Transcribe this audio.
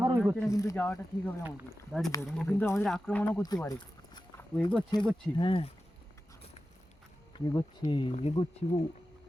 কিন্তু যাওয়াটা ঠিক হবে আমাদের। দাঁড়িয়ে ও কিন্তু আমাদের আক্রমণও করতে পারে। ও এগোচ্ছে, এগোচ্ছে। হ্যাঁ, এগোচ্ছে, এগোচ্ছে ও।